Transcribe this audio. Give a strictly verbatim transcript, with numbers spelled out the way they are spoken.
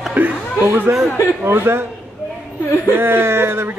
What was that? What was that? Yeah, there we go.